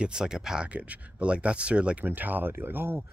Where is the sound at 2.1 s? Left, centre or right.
Right.